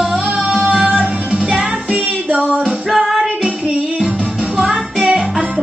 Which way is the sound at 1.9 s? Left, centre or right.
Right.